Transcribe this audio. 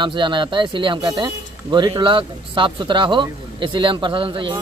नाम से जाना जाता है, इसीलिए हम कहते हैं गोहरी टोला साफ सुथरा हो, इसीलिए हम प्रशासन से यही।